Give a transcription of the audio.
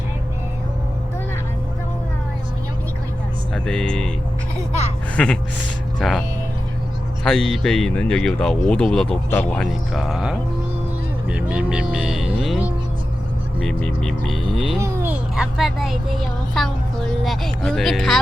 매우 또는 안 더워요. 여기 걸려. 아네. 자, 타이베이는 여기보다 5도보다 높다고 하니까 미미미미 미미미미. 미미, 아빠 나 이제 영상 볼래. 여기 아, 네. 다.